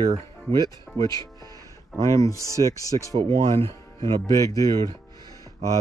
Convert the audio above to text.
Width, which I am 6'1", and a big dude.